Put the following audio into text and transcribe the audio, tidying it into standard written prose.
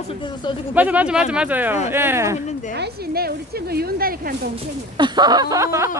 때도 써주고 맞아, 맞아, 맞아요. 예. 했는데. 아저씨, 네, 우리 친구 윤다리 간 동생이야.